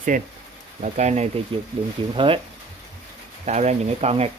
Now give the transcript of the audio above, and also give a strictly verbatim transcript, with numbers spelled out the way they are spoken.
Và cây này thì chịu đường chuyển thế, tạo ra những cái con nghịch.